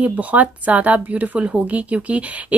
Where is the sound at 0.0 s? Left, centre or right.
Right.